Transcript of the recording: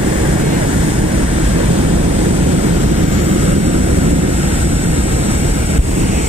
(no speech)